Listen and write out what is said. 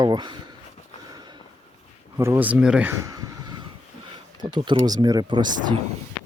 Розміри. Та тут розміри прості.